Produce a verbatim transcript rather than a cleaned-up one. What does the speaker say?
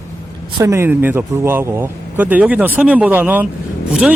서면임에도 불구하고. 그런데 여기는 서면보다는 부전.